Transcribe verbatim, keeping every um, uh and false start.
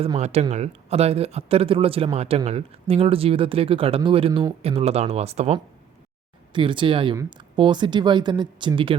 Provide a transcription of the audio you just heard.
മാറ്റങ്ങൾ, അതായത് അത്തരത്തിലുള്ള ചില മാറ്റങ്ങൾ നിങ്ങളുടെ ജീവിതത്തിലേക്ക് കടന്നു വരുന്നു എന്നുള്ളതാണ് വാസ്തവം. തീർച്ചയായും പോസിറ്റീവായി തന്നെ ചിന്തിക്കേണ്ട.